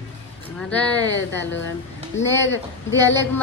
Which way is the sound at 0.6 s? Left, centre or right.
Centre.